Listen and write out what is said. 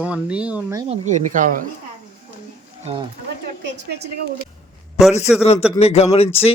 అన్నీ ఉన్నాయి మనకి, ఎన్ని కావాలి? పరిస్థితులంతటినీ గమనించి.